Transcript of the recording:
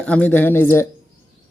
আমি দেখেন এই যে।